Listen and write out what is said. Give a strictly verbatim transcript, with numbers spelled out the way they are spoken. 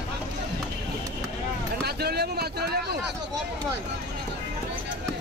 মাছ ধরে লেবু, মাছ ধরে লেবু।